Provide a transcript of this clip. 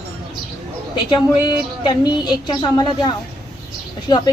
त्याच्यामुळे त्यांनी एक चान्स आम्हाला द्यावा अशी अपेक्षा.